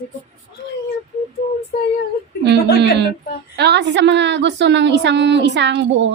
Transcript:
Sabi ko, ay, naputol, sayang. Ganun pa. Oo, kasi sa mga gusto ng isang buo,